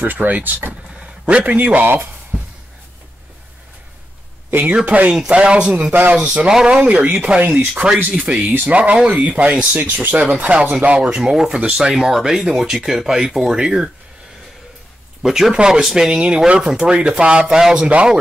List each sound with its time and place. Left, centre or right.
0.0 s speech: right
2.3 s a sound: centre
4.5 s speech: right
4.8 s speech: right
8.1 s speech: centre
8.5 s speech: right
11.1 s speech: centre
15.2 s speech: centre